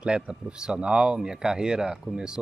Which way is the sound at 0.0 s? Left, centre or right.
Centre.